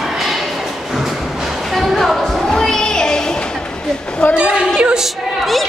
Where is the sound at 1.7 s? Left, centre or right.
Centre.